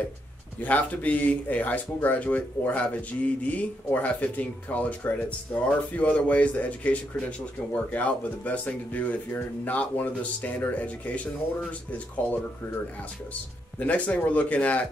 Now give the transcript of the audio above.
You have to be a high school graduate or have a GED or have 15 college credits. There are a few other ways that education credentials can work out, but the best thing to do if you're not one of those standard education holders is call a recruiter and ask us. The next thing we're looking at